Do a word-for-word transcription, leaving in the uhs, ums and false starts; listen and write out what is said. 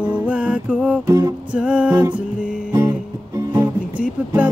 I go, turn to leave. Think deep about.